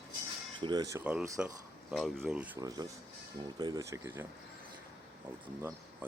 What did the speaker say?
Şuraya çıkarırsak daha güzel uçuracağız. Yumurtayı da çekeceğim altından.